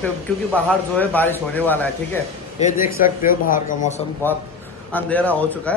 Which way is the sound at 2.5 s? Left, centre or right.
Left.